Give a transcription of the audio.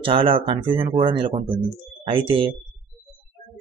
చాలా కన్ఫ్యూజన్ కూడా నెలకొంటుంది. అయితే.